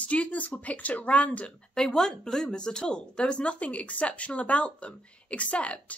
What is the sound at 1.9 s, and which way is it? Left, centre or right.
Speech, centre.